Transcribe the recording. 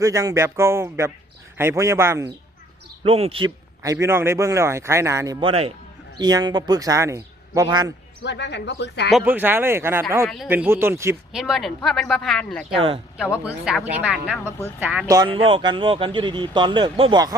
คือจังแบบเก่าแบบให้พยาบาลลงคลิปให้พี่น้องได้เบิ่งแล้วให้ขายหน้านี่บ่ได้อีหยังบ่ปรึกษานี่บ่ผ่าน งวดว่าหันบ่ปรึกษา บ่ปรึกษาเลยขนาดเฮาเป็นผู้ต้นคลิป เห็นบ่นั่นพ่อมันบ่ผ่านล่ะเจ้า เออ เจ้าบ่ปรึกษาผู้ใหญ่บ้านนำบ่ปรึกษาแม่ ตอนเว้ากันเว้ากันอยู่ดีๆตอนเลิกบ่บอกเขา